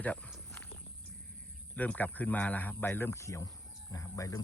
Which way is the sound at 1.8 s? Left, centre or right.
Left.